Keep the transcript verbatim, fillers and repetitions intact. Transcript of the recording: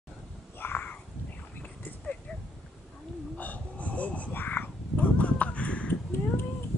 Wow, Naomi, get this picture. Oh, wow. Naomi.